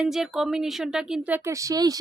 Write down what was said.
কম্বিনেশনটা কিন্তু একটা সেই।